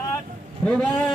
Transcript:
Rebound.